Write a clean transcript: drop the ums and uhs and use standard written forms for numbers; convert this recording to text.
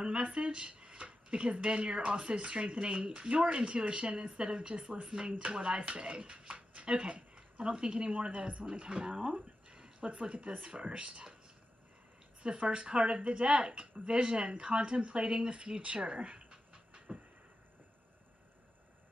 Message, because then you're also strengthening your intuition instead of just listening to what I say. Okay, I don't think any more of those want to come out. Let's look at this first. It's the first card of the deck, Vision, contemplating the future.